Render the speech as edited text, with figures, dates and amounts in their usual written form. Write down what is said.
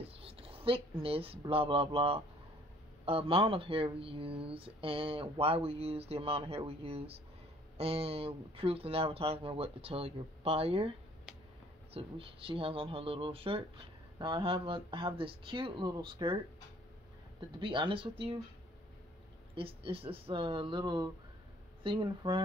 Thickness, blah blah blah, amount of hair we use and why we use the amount of hair we use, and truth in advertisement, what to tell your buyer. So she has on her little shirt. Now I have this cute little skirt that, to be honest with you, it's this little thing in the front.